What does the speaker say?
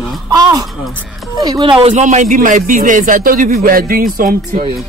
Oh, hey, when I was not minding my business, I told you people were doing something. Sorry.